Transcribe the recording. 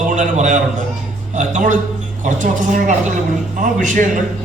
അതുകൊണ്ട് തന്നെ പറയാറുണ്ട്, നമ്മൾ കുറച്ച് പത്രസമ്മേളനം നടത്തുള്ളെങ്കിലും ആ വിഷയങ്ങൾ.